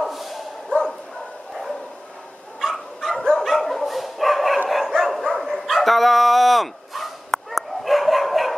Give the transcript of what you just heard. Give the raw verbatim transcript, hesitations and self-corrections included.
大东。